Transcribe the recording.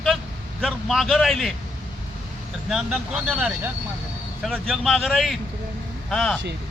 जर मागं राहिले तर ज्ञानदान कोण देणार आहे? सगळं जग मागं राहील. हा.